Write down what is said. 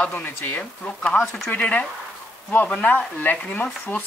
होनी चाहिए। वो कहाँ सिचुएटेड है? वो अपना लैक्रिमल फोसा।